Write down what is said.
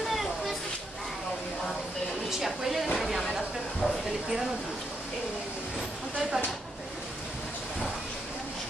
Lucia, quelle le troviamo dappertutto, te le tirano giù. E quanto hai pagato?